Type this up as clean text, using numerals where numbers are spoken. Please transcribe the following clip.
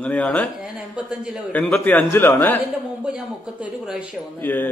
അങ്ങനെയാണ് ഞാൻ 85-ലാണ്. അതിന്റെ മുമ്പ് ഞാൻ മുക്കത്ത് ഒരു പ്രാവശ്യം വന്നു.